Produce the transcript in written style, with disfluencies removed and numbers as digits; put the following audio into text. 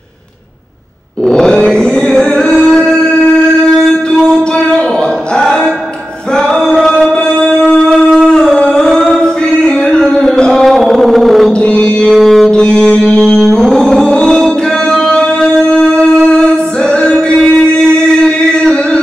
وإن تطع أكثر من في الأرض يضلوك عن سبيل.